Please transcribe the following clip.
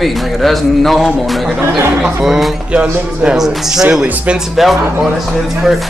Me, nigga. That's no homo, nigga. Don't think of me. Y'all niggas that don't drink expensive alcohol, that shit is for.